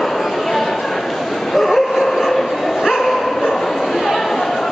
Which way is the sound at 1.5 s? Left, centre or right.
Centre.